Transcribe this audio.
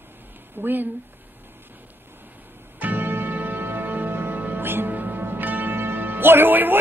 Win. Win. What do we win?